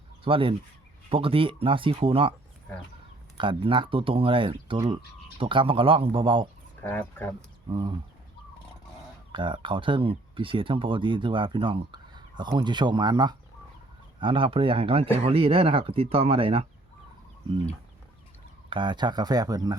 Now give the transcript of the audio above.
สว่าเล่นปกติเนาะ สี่คู่เนาะ ครับ ก็หนักตัวตรงก็ได้ ตัวกลับมันก็รองเบาๆ ครับ ครับ ก็เข้าเทิงพิเศษเทิงปกติ ถือว่าพี่น้องก็คงจะโชคหมานเนาะ เอานะครับ เพื่ออยากให้กำลังใจพอลลี่เด้อนะครับ ก็ติดต่อมาได้เนาะ กาชากาแฟเพิ่นนะ